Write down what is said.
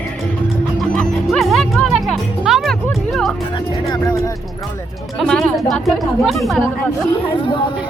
કોઈ લેખ ન લેખે, આપણે ખુદ હીરો. છે ને, આપણા બધા છોકરાઓ લે છે. મારા Dr. Kavya Keshwa, and she has worked.